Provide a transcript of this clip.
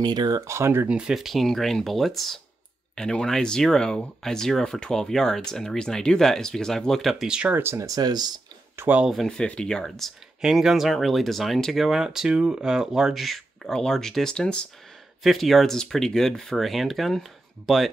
115 grain bullets. And when I zero, I zero for 12 yards. And the reason I do that is because I've looked up these charts and it says 12 and 50 yards. Handguns aren't really designed to go out to a large distance. 50 yards is pretty good for a handgun, but